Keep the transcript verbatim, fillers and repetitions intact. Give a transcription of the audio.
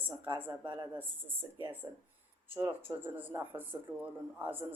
Kaza bela da sizi esirgesin. Çoluk çocuğunuzla huzurlu olun. Ağzınız.